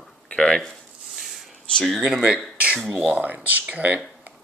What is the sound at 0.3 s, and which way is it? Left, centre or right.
Speech, centre.